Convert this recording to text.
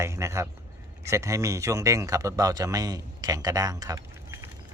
นะครับ เซตให้มีช่วงเด้งขับรถเบาจะไม่แข็งกระด้างครับ